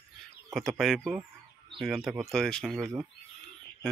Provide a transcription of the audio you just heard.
కొత్త పైపు ఇదంతా కొత్తది వేసినాం ఈరోజు.